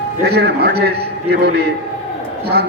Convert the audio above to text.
H&M Artist Kiboli.